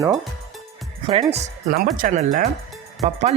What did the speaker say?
Friends, நம்ம சேனலில் பப்பாளி.